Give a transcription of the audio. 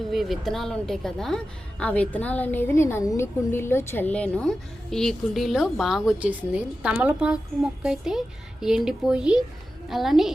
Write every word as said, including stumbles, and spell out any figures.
ఇవి విత్తనాలు ఉంటాయి కదా, ఆ విత్తనాలు అనేది నేను అన్ని కుండీల్లో చల్లాను. ఈ కుండీలో బాగా వచ్చేసింది. తమలపాకు మొక్క అయితే ఎండిపోయి అలానే.